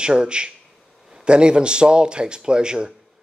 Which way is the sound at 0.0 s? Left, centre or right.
Right.